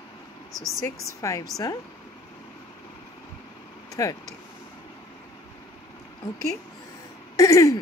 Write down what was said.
So 6 fives are 30. Okay.